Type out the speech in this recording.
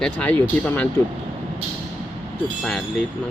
จะใช้อยู่ที่ประมาณจุด8ลิตรมั้ง